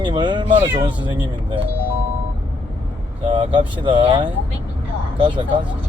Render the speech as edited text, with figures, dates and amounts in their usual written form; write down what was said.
얼마나 좋은 선생님인데. 자, 갑시다. 가자, 가자.